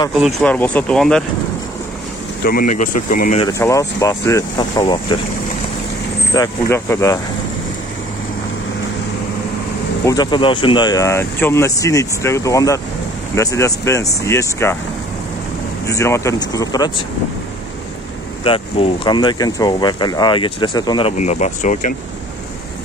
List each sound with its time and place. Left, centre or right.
0.1 s speech: centre
2.4 s speech: left
3.4 s speech: centre
6.3 s speech: centre
10.0 s speech: centre
15.9 s speech: centre
18.4 s speech: left
21.2 s speech: left